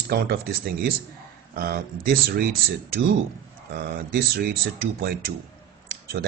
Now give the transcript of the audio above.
Count of this thing is this reads 2, this reads 2.2. So.